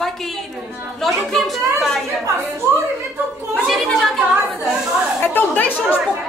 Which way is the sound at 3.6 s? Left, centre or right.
Centre.